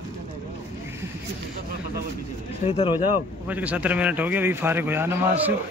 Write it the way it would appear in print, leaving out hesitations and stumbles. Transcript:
सही तरह हो जाओ। 2:17 हो गए, अभी फारिग हो नमाज से।